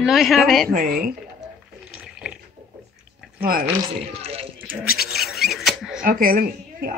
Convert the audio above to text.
No, I haven't. Play. Hold on, let me see. Okay, let me.